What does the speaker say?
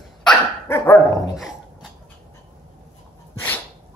(no speech)